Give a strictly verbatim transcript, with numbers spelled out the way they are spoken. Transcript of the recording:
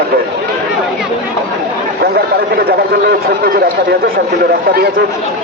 গঙ্গার পাড়ের দিকে যাওয়ার জন্য ছোট্ট যে রাস্তাটি আছে, সংকীর্ণ রাস্তাটি আছে।